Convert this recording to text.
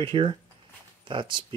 Right here, that's